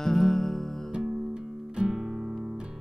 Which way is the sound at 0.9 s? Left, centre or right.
Right.